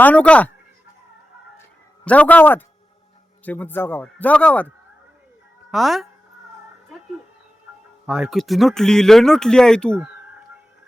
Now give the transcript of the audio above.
आणू का? जाऊ गावात? श्रीमंत, जाऊ गावात, जाऊ गावात. हा, आय किती नटली, लय नटली आहे तू.